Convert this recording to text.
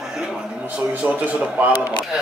Die moet sowieso tussen de palen, man.